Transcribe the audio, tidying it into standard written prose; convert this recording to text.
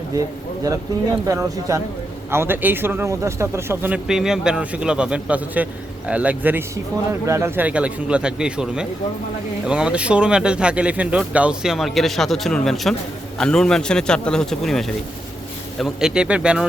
যে যারা প্রিমিয়াম বেনারসি চান, আমাদের এই শোরুমের মধ্যে আসলে আপনারা সব ধরনের প্রিমিয়াম বেনারসিগুলো পাবেন। প্লাস হচ্ছে লাক্সারি শিফনের ব্রাইডাল শাড়ি কালেকশনগুলো থাকবে এই শোরুমে। এবং আমাদের showroom address Dhaka elephant road, Gausia মার্কেটের সাথে হচ্ছে নূর ম্যানশন, আর নূর ম্যানশনের চারতলা হচ্ছে পূর্ণিমা শাড়ি। এবং এই টাইপের বেনারসি।